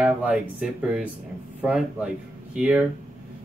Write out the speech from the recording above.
Have like zippers in front, like here.